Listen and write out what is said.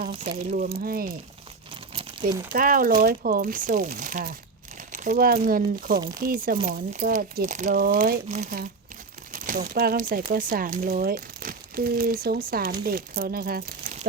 ใส่รวมให้ เป็น900พร้อมส่งค่ะ เพราะว่าเงินของพี่สมรก็700นะคะ ของป้าคำใสก็300คือสงสารเด็กเขานะคะ